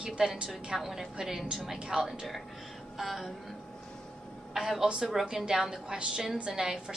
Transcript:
Keep that into account when I put it into my calendar. I have also broken down the questions, and I, for